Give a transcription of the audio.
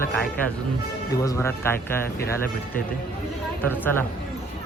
काय काय अजून दिवसभरात काय काय फिरायला भेटते ते. तर चला.